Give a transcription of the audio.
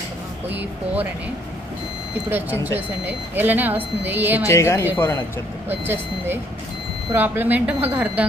మాకు ఈ 4 అని ఇప్పుడు వచ్చింది. చూసండి, ఇలానే వస్తుంది. ఏమైతే చేయగానే ఈ 4 అని వచ్చేది. వచ్చేస్తుంది. ప్రాబ్లం ఏంటో మాకు అర్థం.